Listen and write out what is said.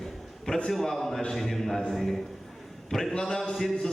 Працював в нашій гімназії, прикладав всіх.